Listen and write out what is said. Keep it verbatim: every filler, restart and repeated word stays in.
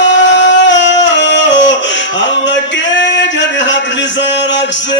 আল্লাহ কে জানে হাত বিছায়া রাখছে।